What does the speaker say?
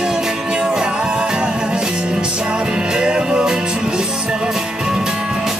In your eyes and shot an arrow to the sun.